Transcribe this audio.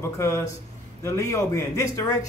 Because the Leo be in this direction.